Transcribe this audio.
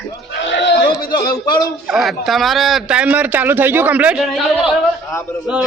Hello મિત્રો, હવે ઉપાડું. તમારે ટાઈમર ચાલુ થઈ ગયું કમ્પ્લીટ? હા, બરોબર.